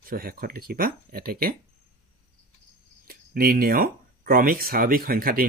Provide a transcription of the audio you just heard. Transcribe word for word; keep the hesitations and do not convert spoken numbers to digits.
চ' শেষত লিখিবা এতেকে নিৰ্ণেয় ক্ৰমিক স্বাভাৱিক সংখ্যাটিৰ।